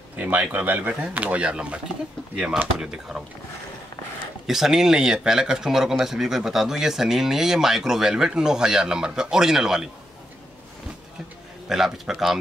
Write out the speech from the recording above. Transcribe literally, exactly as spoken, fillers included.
ये micro velvet है, नौ हज़ार नंबर, ठीक है। ये मैं आपको जो दिखा रहा हूँ, ये सनील नहीं है। पहले कस्टमरों को मैं सभी को बता दूं, ये सनील नहीं है, ये माइक्रो वेलवेट नौ हज़ार नंबर पे ओरिजिनल वाली, ठीक है। पहले आप इस पर काम।